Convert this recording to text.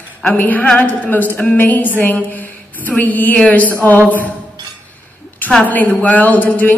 And we had the most amazing 3 years of traveling the world and doing